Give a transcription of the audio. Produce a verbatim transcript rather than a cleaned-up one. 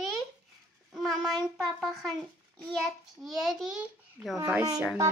Mamma en pappa gaan eet hierdie. Mama Ja, wys jou.